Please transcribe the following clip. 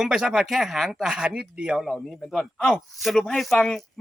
ผมไปสัมผัสแค่หางตานิดเดียวเหล่านี้เป็นต้น เอ้าสรุปให้ฟัง